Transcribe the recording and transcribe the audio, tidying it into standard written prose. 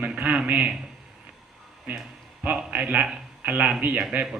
มันฆ่าแม่ เนี่ย เพราะไอ้ละอารามที่อยากได้ผล